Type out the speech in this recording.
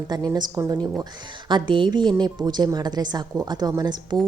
ಅಂತ ನೆನೆಸ್ಕೊಂಡು ನೀವು ಆ ದೇವಿಯನ್ನೇ ಪೂಜೆ ಮಾಡಿದ್ರೆ ಸಾಕು. ಅಥವಾ.